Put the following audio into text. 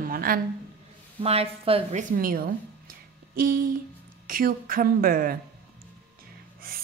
Món ăn. My favorite meal. E. Cucumber.